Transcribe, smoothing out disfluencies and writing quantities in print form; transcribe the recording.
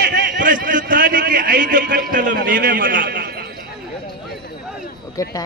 ప్రస్తుతానికి 5 కట్టలు మేమే మళ్ళా. ఓకే.